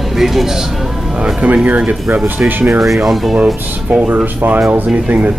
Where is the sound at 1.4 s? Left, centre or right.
Right.